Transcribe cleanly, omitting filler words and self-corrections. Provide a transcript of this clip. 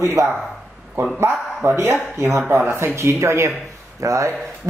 Vị vào. Còn bát và đĩa thì hoàn toàn là xanh chín cho anh em. Đấy.